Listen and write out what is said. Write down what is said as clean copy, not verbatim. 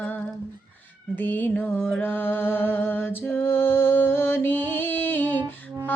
দিন রজনী।